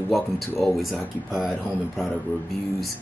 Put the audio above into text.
Welcome to Always Occupied Home and Product Reviews.